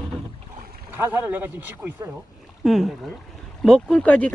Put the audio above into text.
가사를 내가 지금 짓고 있어요. 응. 노래를. 먹굴까지.